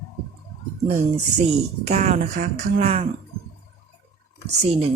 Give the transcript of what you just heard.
149นะคะ ข้างล่าง 41